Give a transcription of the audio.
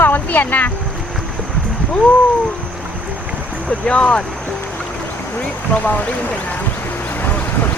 มันเปลี่ยนนะ อู้ สุดยอด อุ๊ยเบาๆได้ยินเสียงน้ำสด